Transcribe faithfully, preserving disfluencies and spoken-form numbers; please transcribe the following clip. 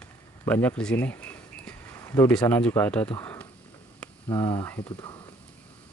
Banyak di sini. Tuh di sana juga ada tuh. Nah, itu tuh.